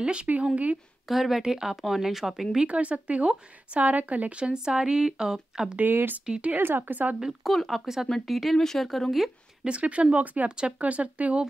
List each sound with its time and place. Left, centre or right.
0.0 s speech: right
1.0 s speech: centre
2.5 s speech: right
5.8 s speech: right
6.2 s speech: centre
6.5 s speech: right
6.8 s speech: right
7.4 s speech: centre
9.7 s speech: right